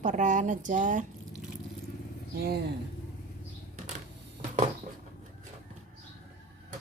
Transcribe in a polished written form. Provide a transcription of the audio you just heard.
ปลาร้านะจ๊ะ เนี่ย